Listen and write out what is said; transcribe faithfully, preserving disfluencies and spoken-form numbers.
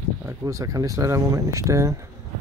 Ja, größer kann ich es leider im Moment nicht stellen.